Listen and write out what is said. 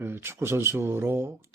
축구 선수로.